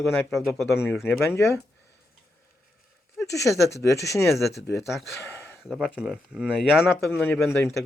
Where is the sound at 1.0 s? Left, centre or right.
Left.